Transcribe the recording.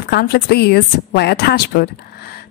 Conflicts be used via dashboard.